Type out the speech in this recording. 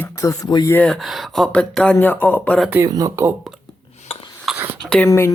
За своє питання оперативно. Ти мені.